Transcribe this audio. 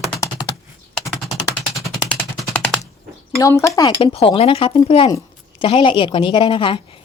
นมก็แตกเป็นผงแล้วนะคะเพื่อนๆ จะให้ละเอียดกว่านี้ก็ได้นะคะ